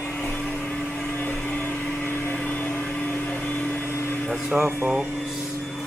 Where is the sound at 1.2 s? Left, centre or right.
Left.